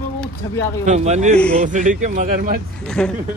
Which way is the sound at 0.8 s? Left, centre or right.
Right.